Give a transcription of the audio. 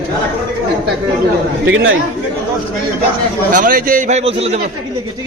Ticket নাই। আমার এই যে এই ভাই বলছিল দেবো।